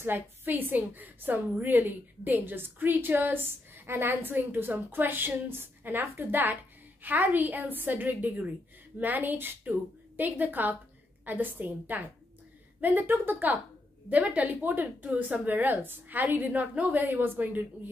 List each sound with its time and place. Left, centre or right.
0.0 s a woman's voice: right